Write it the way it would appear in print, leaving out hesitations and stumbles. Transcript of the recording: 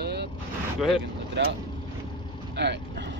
Go ahead. Lift it out. All right.